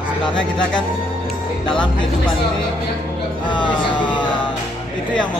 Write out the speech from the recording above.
Sebenarnya kita kan dalam kehidupan ini itu yang.